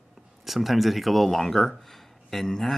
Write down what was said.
Sometimes they take a little longer. And now